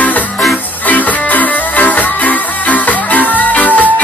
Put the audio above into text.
(no speech)